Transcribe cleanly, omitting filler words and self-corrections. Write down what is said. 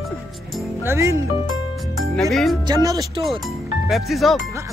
Naveen. Naveen general store. Pepsi shop.